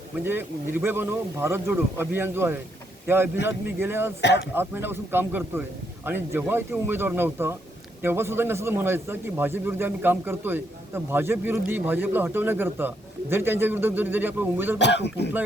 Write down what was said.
म्हणजे निर्भय बनो भारत जोडो अभियान जो आहे, त्या अभियानात मी गेल्या 7-8 महिन्यापासून काम करतोय आणि जेव्हा इथे उमेदवार नव्हता तेव्हा सुद्धा मी असं म्हणायचं की भाजपविरोधी आम्ही काम करतोय, तर भाजपविरोधी भाजपला हटवण्याकरता जरी त्यांच्या विरुद्ध जरी जरी आपला उमेदवार कुठला.